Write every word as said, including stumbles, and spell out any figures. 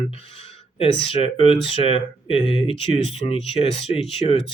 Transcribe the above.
esre, ötre, iki üstün, iki esre, iki ötre.